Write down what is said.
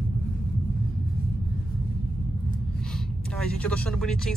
Ai, gente, eu tô achando bonitinho.